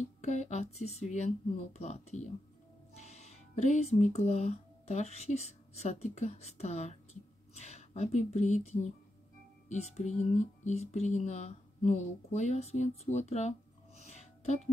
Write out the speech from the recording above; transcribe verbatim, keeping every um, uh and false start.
Tikai acis vien noplātīja. Reiz miglā Taršis satika stārķi. Abi brītiņu izbrīni, izbrīnā nolūkojās viens otrā. Tad.